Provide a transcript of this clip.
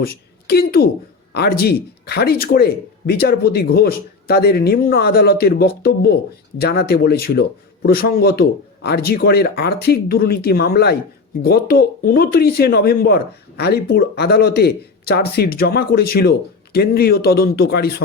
কিন্তু আর্জি খারিজ করে বিচারপতি ঘোষ তাদের নিম্ন আদালতের বক্তব্য জানাতে বলেছিল। প্রসঙ্গত, আরজিকরের আর্থিক দুর্নীতি মামলায় গত 29শে নভেম্বর আলিপুর আদালতে চার্জশিট জমা করেছিল কেন্দ্রীয় তদন্তকারী।